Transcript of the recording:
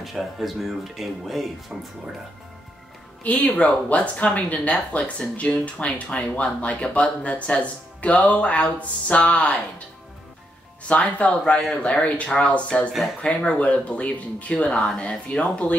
Has moved away from Florida. E wrote, "What's coming to Netflix in June 2021? Like a button that says, go outside." Seinfeld writer Larry Charles says that Kramer would have believed in QAnon, and if you don't believe